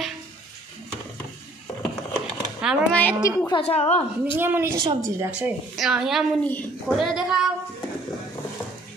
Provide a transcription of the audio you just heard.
हाम्रोमा यति कुखुरा छ हो। यहाँ मुनि चाहिँ सब्जीहरू राख्छ है। यहाँ मुनि खोलेर देखाऊ।